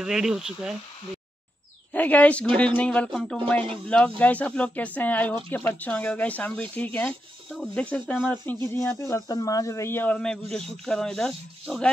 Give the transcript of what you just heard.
Ready हो चुका है। Hey guys, good evening, welcome to my new blog. Guys आप लोग कैसे हैं? I hope कि आप अच्छे होंगे। गाइस हम भी ठीक हैं। तो देख सकते हैं हमारा पिंकी जी यहाँ पे बर्तन मांज रही है और मैं वीडियो शूट कर रहा हूँ इधर। तो।